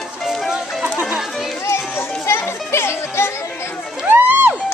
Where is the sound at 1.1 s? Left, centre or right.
Centre.